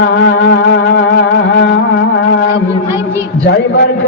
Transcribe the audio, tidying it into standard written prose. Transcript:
যাইবার।